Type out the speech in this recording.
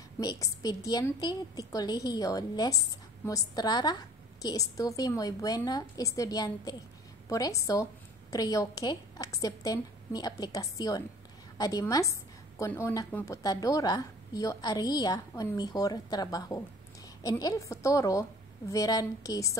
Mi expediente de colegio les mostrará que estuve muy buena estudiante. Por eso, creo que acepten mi aplicación. Además, con una computadora, yo haría un mejor trabajo. En el futuro, verán que